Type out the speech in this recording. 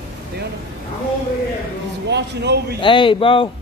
I'm over here, bro. He's watching over you. Hey, bro.